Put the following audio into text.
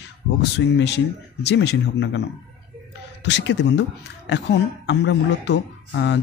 হোক sewing machine, যে machine হোক না কেন। তো শিক্ষার্থী বন্ধু, এখন আমরা মূলত